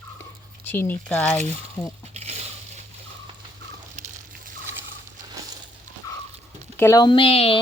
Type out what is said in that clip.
ಚೀನಿಕಾಯಿ ಹೂ. ಕೆಲವೊಮ್ಮೆ.